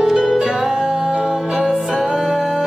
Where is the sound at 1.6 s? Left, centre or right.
Centre.